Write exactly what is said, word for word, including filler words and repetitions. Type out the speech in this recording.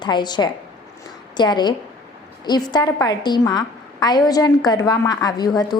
થાય છે, ત્યારે ઇફતાર પાર્ટીમાં આયોજન કરવામાં આવ્યું હતું.